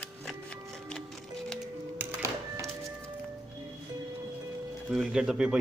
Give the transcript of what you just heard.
We will get the paper.